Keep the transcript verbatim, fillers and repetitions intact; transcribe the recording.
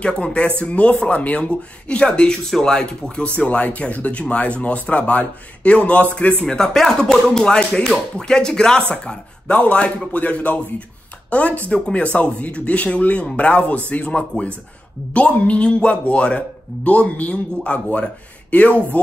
Que acontece no Flamengo e já deixa o seu like, porque o seu like ajuda demais o nosso trabalho e o nosso crescimento. Aperta o botão do like aí, ó, porque é de graça, cara. Dá o like para poder ajudar o vídeo. Antes de eu começar o vídeo, deixa eu lembrar vocês uma coisa. Domingo agora, domingo agora, eu vou